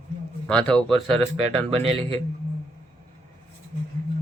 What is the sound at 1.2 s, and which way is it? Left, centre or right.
Speech, right.